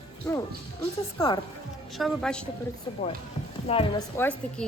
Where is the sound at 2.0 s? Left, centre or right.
Centre.